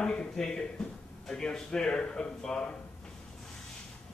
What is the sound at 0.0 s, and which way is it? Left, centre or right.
A man's voice, centre.